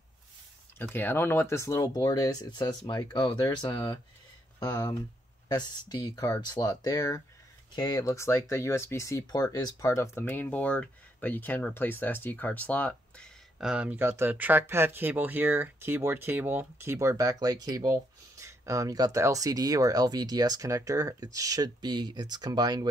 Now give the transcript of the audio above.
Okay, I don't know what this little board is. It says mic. Oh, there's a SD card slot there. Okay, it looks like the USB-C port is part of the main board, but you can replace the SD card slot. You got the trackpad cable here, keyboard cable, keyboard backlight cable. You got the LCD or LVDS connector. It's combined with